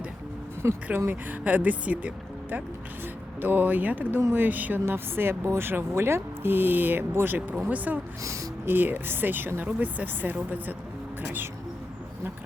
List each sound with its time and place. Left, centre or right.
0.9 s speech: right